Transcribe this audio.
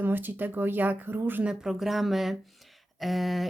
Tego, jak różne programy.